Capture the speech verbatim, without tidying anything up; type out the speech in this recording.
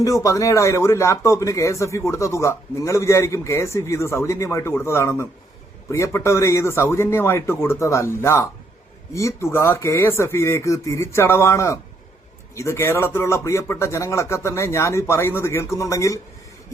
പതിനേഴായിരം ഒരു ലാപ്ടോപ്പിന് K S F E കൊടുത്ത തുക. നിങ്ങൾ വിചാരിക്കും K S F E ഇത് സൗജന്യമായിട്ട് കൊടുത്തതാണെന്ന്. പ്രിയപ്പെട്ടവരെ, ഇത് സൗജന്യമായിട്ട് കൊടുത്തതല്ല. ഈ തുക K S F ഇയിലേക്ക് തിരിച്ചടവാണ്. ഇത് കേരളത്തിലുള്ള പ്രിയപ്പെട്ട ജനങ്ങളൊക്കെ തന്നെ ഞാൻ ഈ പറയുന്നത് കേൾക്കുന്നുണ്ടെങ്കിൽ.